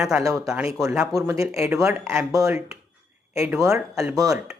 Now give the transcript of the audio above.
आलं होतं आणि कोल्हापूरमधील एडवर्ड अल्बर्ट.